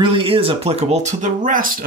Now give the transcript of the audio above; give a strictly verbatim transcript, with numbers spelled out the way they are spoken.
Really is applicable to the rest.